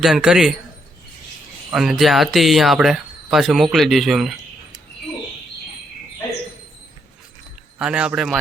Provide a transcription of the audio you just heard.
કરી અને જ્યાં હતી ત્યાં આપણે પાછી મોકલી દઈશું એમને. આને આપણે.